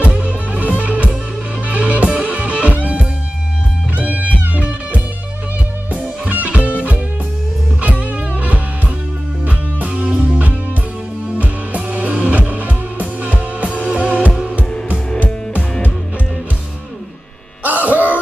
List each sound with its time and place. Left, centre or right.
0.0 s music: right
9.5 s music: right
17.6 s music: right